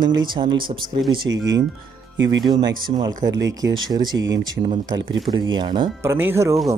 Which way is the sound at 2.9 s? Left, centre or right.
Right.